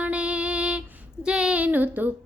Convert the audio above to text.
ಜೇನುತುಪ್ಪ.